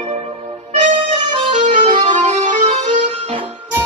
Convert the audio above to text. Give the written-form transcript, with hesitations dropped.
(no speech)